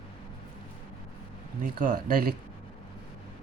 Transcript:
นี่ก็ไดเรก